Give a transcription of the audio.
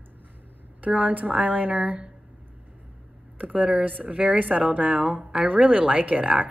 Threw on some eyeliner. The glitter is very subtle now. I really like it, actually.